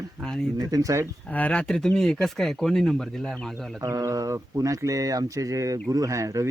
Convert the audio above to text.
आणि नितीन साहेब. रात्री तुम्ही कसं काय, कोणी नंबर दिला माझा? पुण्यातले आमचे जे गुरु आहे रवी.